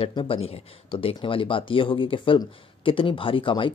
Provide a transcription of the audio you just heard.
में बनी है। तो देखने वाली बात यह होगी कि फिल्म कितनी भारी कमाई।